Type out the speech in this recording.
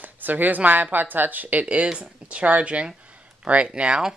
So here's my iPod Touch. It is charging right now.